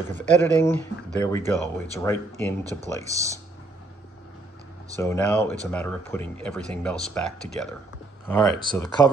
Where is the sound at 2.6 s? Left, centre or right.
Centre.